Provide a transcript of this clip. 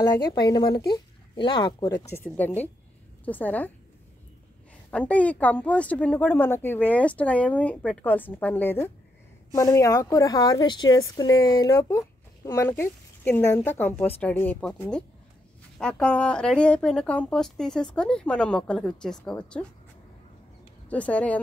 అలాగే పైన మనకి ఇలా ఆకుకూర వచ్చేసిద్దండి. చూసారా? అంటే ఈ కంపోస్ట్ బిన్ను కూడా మనకి వేస్ట్గా ఏమీ పెట్టుకోవాల్సిన పని లేదు. మనం ఈ ఆకుకూర హార్వెస్ట్ చేసుకునే లోపు మనకి కిందంతా కంపోస్ట్ రెడీ అయిపోతుంది. ఆ రెడీ అయిపోయిన కంపోస్ట్ తీసేసుకొని మనం మొక్కలకు ఇచ్చేసుకోవచ్చు. చూసారా?